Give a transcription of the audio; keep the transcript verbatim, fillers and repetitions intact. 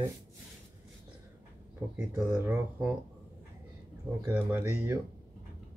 Un poquito de rojo, ocre amarillo.